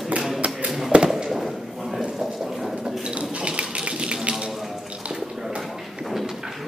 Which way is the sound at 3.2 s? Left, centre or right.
Right.